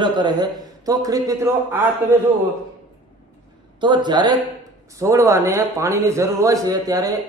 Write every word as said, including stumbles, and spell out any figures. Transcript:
કરે છે. તો ખેડૂત મિત્રો, આ તમે જુઓ તો જ્યારે છોડવાને પાણીની જરૂર હોય છે ત્યારે.